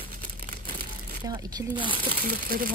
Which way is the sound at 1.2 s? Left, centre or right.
Centre.